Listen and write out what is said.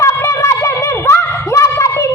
आपले राजे मिर्झा यासाठी.